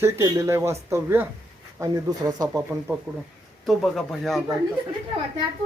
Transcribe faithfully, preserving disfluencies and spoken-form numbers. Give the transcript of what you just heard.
हे केलेलं आहे वास्तव्य आणि दुसरा साप आपण पकडू. तो बघा भैया आलाय कसा. तिकडे ठेवा त्यात.